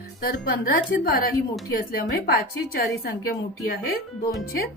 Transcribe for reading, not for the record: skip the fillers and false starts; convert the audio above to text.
तर 15/12 ही मोठी असल्यामुळे 5/4 ही संख्या मोठी आहे 2.